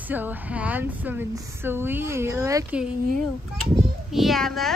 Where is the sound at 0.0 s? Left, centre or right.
Centre.